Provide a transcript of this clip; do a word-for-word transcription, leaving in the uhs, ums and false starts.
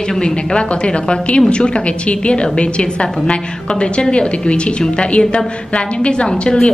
Cho mình này, các bác có thể là coi kỹ một chút các cái chi tiết ở bên trên sản phẩm này. Còn về chất liệu thì quý anh chị chúng ta yên tâm là những cái dòng chất liệu.